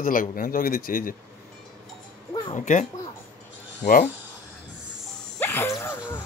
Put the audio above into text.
লাগবে কেন? চোখে দিচ্ছি, এই যে। ওকে, ওয়াও।